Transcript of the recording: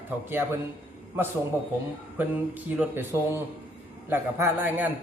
เฒ่าแก่เพิ่นมาส่งพวกผมเพิ่นขี่รถไปส่ง แล้วก็พารายงาน